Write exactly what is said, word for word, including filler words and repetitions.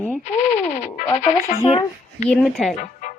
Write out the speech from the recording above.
Oo, arkadaşlar şu an yirmi T L.